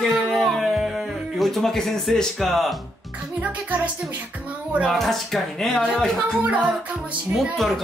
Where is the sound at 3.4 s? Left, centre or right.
Centre.